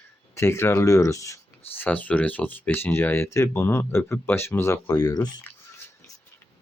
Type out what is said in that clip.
Tekrarlıyoruz. Sad suresi 35. ayeti. Bunu öpüp başımıza koyuyoruz.